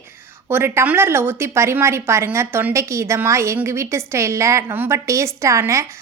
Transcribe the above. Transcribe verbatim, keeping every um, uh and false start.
ஒரு டம்ளரில் ஊற்றி பரிமாறி பாருங்கள். தொண்டைக்கு இதமாக எங்கள் வீட்டு ஸ்டைலில் ரொம்ப டேஸ்ட்டான.